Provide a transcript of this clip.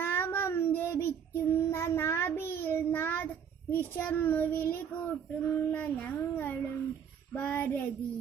നാമം ജപിക്കുന്ന നാഭിയിൽ നാഥ വിശന്നു വിളി കൂട്ടുന്ന ഞങ്ങളും ഭാരതി.